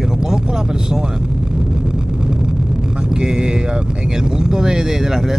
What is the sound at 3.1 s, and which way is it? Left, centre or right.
Speech, right.